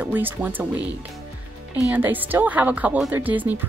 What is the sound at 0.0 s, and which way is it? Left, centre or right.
Speech, centre.